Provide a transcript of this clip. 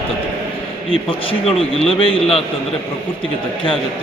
ಈ ಪಕ್ಷಿಗಳು ಇಲ್ಲವೇ ಇಲ್ಲ ಅಂತಂದರೆ ಪ್ರಕೃತಿಗೆ ಧಕ್ಕೆ ಆಗುತ್ತೆ.